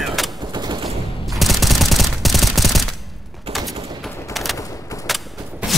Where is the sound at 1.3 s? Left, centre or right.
Centre.